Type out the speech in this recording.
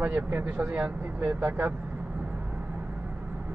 Egyébként is az ilyen itt léteket.